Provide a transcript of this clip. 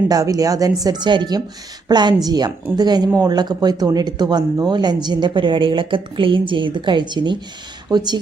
ഉണ്ടാവില്ല, അതനുസരിച്ചായിരിക്കും പ്ലാൻ ചെയ്യാം. ഇത് കഴിഞ്ഞ് മുകളിലൊക്കെ പോയി തുണിയെടുത്ത് വന്നു. ലഞ്ചിന്റെ പരിപാടികളൊക്കെ ക്ലീൻ ചെയ്ത് കഴിച്ചിനി. ഉച്ചയ്ക്ക്.